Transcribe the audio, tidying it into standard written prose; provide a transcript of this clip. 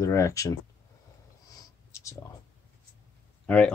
Action. So, all right.